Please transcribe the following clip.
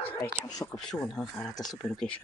Ай, чам шокоп шун, ха, арата супер укешка.